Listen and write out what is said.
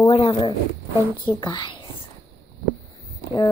Whatever. Thank you guys.